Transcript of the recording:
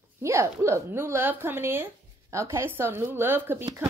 Yeah, look, new love coming in. Okay, so new love could be coming.